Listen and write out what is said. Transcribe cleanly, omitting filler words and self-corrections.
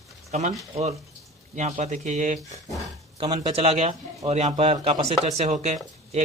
कमन, और यहाँ पर देखिए ये कमन पे चला गया और यहाँ पर कैपेसिटर से होके।